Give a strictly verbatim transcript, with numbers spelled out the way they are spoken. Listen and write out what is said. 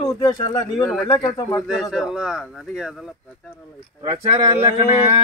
ಉದ್ದೇಶ ಅಲ್ಲ, ನೀವೇನು ಒಳ್ಳೆ ಕೆಲಸ ಮಾಡ್ತಾ ಇರೋದು. ನನಗೆ ಅದೆಲ್ಲ ಪ್ರಚಾರ ಎಲ್ಲ ಇಷ್ಟ. ಪ್ರಚಾರ ಅಲ್ಲ ಕಣೆ.